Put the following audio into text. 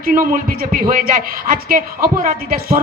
Trinamool BJP হয়ে যায়। আজকে অপরাধীদের।